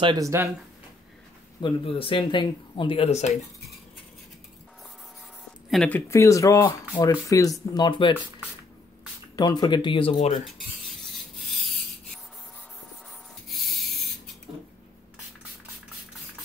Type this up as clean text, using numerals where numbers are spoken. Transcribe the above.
Side is done. I'm going to do the same thing on the other side. And if it feels raw or it feels not wet, don't forget to use the water.